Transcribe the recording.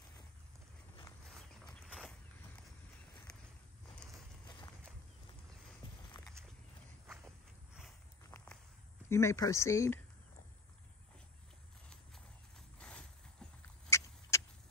You may proceed.